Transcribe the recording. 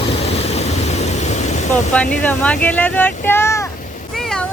पप्पांनी जमा केल्यात वाटत.